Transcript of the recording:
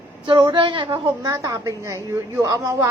จะรู้ได้ไงพระพรหมหน้าตาเป็นไง อยู่เอามาวาง